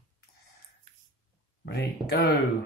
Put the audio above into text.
Ready, go!